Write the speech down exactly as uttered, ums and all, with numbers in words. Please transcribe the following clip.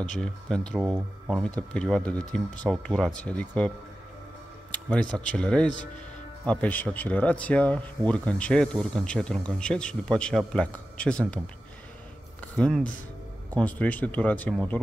Pentru o anumită perioadă de timp sau turație, adică vrei să accelerezi, apeși accelerația, urcă încet, urcă încet, urcă încet și după aceea pleacă. Ce se întâmplă? Când construiește turație motorul,